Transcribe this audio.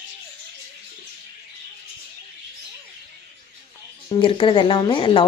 இங்கே இருக்கிறது எல்லாமே லவ்.